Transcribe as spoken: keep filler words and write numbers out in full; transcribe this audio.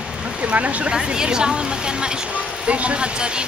Okay، معناها شو رح يصير فيهم؟ يرجعوا من مكان ما اجوا، هم مهجرين.